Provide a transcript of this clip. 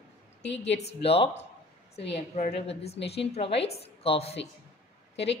Tea gets blocked. So we have product, this machine provides coffee. Correct?